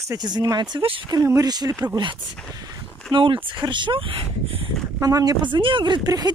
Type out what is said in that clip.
Кстати, занимается вышивками. Мы решили прогуляться. На улице хорошо. Она мне позвонила, говорит, приходи.